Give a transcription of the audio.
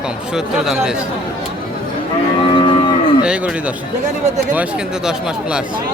কম 70 দাম দিয়েছে। এই গরুটি দর্শক, বয়স কিন্তু 10 মাস প্লাস।